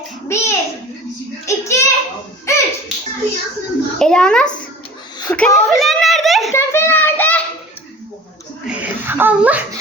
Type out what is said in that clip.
1, 2, 3. Elanas. Furkan Efeler nerede? Furkan Efe nerede? Allah.